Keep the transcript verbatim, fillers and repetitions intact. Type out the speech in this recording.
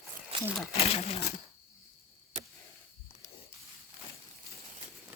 เพิ่นบักกันค่ะพี่น้อง